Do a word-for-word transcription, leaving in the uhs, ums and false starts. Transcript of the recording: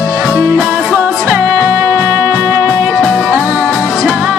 That was fate. A